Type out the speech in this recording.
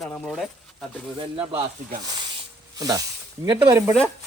നമ്മളിവിടെ നട്ടിരിക്കുന്നത്. ഇതെല്ലാം പ്ലാസ്റ്റിക്കാണ് കണ്ടാ. ഇങ്ങോട്ട് വരുമ്പോൾ.